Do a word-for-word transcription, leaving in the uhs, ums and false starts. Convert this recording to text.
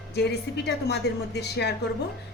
যে রেসিপিটা তোমাদের মধ্যে শেয়ার করব।